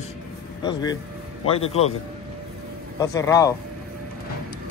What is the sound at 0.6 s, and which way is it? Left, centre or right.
Speech, centre.